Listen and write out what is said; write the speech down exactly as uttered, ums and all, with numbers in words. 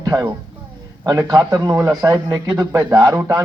ઉઠાવ્યો અને ખાતરનું ઓલા સાહેબને કીધું કે ભાઈ, દારૂ ટાણે.